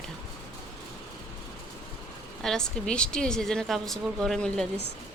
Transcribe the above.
আর আজকে বৃষ্টি হয়েছে, যেন কাপড় চাপড় ঘরে মিল্লা দিচ্ছে।